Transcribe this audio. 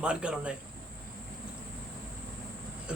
మార్గాలు ఉన్నాయి.